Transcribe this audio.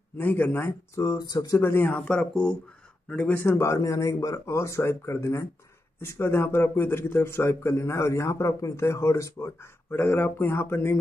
नहीं करना है। तो सबसे पहले यहाँ पर आपको नोटिफिकेशन बार में जाना है, एक बार और स्वाइप कर देना है। इसके बाद यहाँ पर आपको इधर की तरफ स्वाइप कर लेना है और यहाँ पर आपको मिलता है हॉटस्पॉट। बट अगर आपको यहाँ पर नहीं